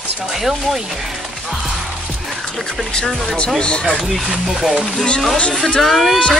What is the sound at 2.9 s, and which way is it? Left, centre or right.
Speech, centre.